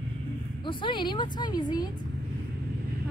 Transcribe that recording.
Oh, sorry, Erin, what time is it?